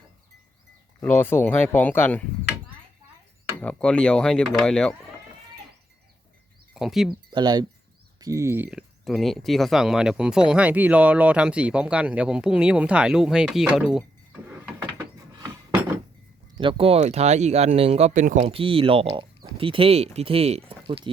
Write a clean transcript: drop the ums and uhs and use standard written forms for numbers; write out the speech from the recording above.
รอส่งให้พร้อมกัน ครับก็เลียวให้เรียบร้อยแล้ว ของพี่อะไร พี่ตัวนี้ที่เขาสั่งมาเดี๋ยวผมส่งให้พี่รอทำสีพร้อมกันเดี๋ยวผมพรุ่งนี้ผมถ่ายรูปให้พี่เขาดู แล้วก็ท้ายอีกอันหนึ่งก็เป็นของพี่หล่อพี่เท่พูดที